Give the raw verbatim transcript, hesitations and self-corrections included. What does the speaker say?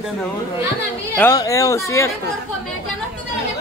Es cierto. Por comer, ya no estuviera.